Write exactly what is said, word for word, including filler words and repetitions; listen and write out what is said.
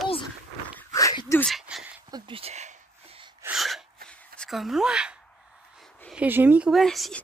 onze, douze, notre but. C'est quand même loin. Et j'ai mis combien? six.